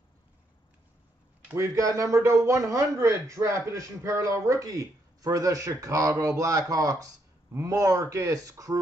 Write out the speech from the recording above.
We've got number to 100, Draft Edition Parallel Rookie for the Chicago Blackhawks, Marcus